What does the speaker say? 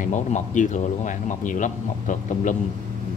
Mốt nó mọc dư thừa luôn các bạn, nó mọc nhiều lắm, mọc thượt tùm lum.